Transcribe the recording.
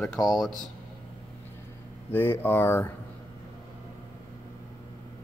Of collets. They are.